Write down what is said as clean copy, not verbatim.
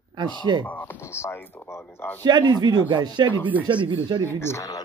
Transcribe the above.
And share. The side of violence. Share this video, guys. Share the video, share the video, share the video.